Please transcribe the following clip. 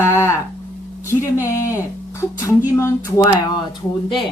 기름에 푹 잠기면 좋아요. 좋은데.